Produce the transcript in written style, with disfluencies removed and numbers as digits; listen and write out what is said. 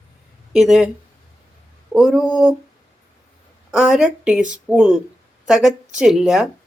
ഇത് ഒരു അര ടീസ്പൂൺ തികച്ചില്ല.